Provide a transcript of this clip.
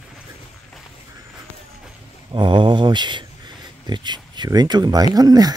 어씨, 왼쪽이 많이 갔네.